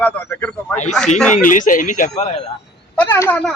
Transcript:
I sing English అన్ని చెప్పాలి కదా.